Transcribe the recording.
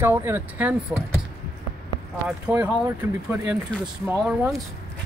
Scout and a 10-foot. Toy hauler can be put into the smaller ones.